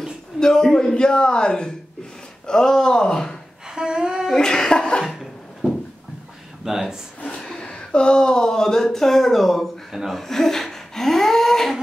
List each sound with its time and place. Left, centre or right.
0.4 s a man's voice: centre
3.7 s humming: centre
4.4 s a man's voice: centre
5.0 s a sound: centre
6.6 s speech: centre
7.2 s speech: centre
10.2 s speech: centre